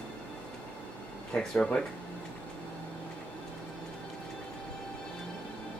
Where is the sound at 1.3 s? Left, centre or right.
Centre.